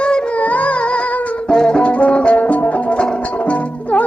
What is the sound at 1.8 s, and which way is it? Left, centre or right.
Music, left.